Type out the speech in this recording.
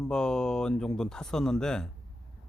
번 정도는 탔었는데.